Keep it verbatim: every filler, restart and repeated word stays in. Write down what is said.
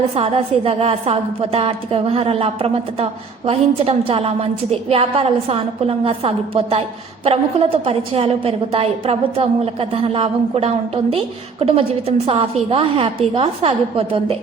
సాదాసీదాగా సాగిపోతాయి. ఆర్థిక వ్యవహారాల అప్రమత్తత వహించడం చాలా మంచిది. వ్యాపారాలు సానుకూలంగా సాగిపోతాయి. ప్రముఖులతో పరిచయాలు పెరుగుతాయి. ప్రభుత్వ మూలక ధన లాభం కూడా ఉంటుంది. కుటుంబ జీవితం సాఫీగా, హ్యాపీగా సాగిపోతుంది.